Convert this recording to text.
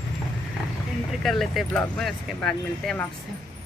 Entry कर लेते हैं ब्लॉग में, उसके बाद मिलते हैं हम आपसे।